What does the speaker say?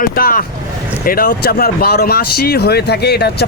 এটা হচ্ছে আপনার 12 মাসই হয়ে থাকে। এটা হচ্ছে।